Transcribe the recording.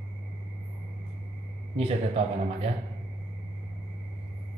Ni saya tidak tahu apa nama dia.